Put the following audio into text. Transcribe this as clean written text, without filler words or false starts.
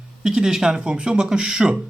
İki değişkenli fonksiyon bakın şu.